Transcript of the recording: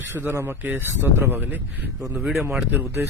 ಪರಿಶುದ್ಧ ನಾಮಕ್ಕೆ ಸ್ತೋತ್ರವಾಗಲಿ. ಈ ಒಂದು ವಿಡಿಯೋ ಮಾಡ್ತಿರೋ ಉದ್ದೇಶ.